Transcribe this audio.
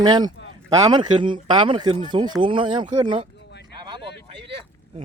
แม่นปลามันขึ้นปลามันขึ้นสูงสูงๆเนาะยามขึ้นเนาะ มาบ่มีไฟอยู่ดิ